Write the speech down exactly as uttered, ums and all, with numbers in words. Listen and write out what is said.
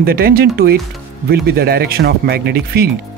The tangent to it will be the direction of magnetic field.